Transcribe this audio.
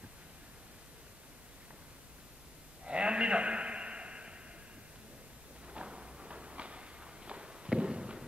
Hand me them.